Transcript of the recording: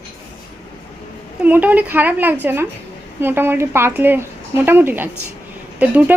তো মোটামুটি খারাপ লাগছে না, মোটামুটি পাতলে মোটামুটি লাগছে। তো দুটো।